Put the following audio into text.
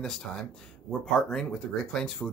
This time, we're partnering with the Great Plains Food.